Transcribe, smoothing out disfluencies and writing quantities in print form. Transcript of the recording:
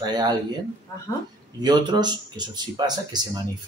Trae a alguien, y otros, que eso sí pasa, que se manifiestan.